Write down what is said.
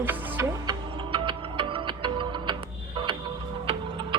এসছে।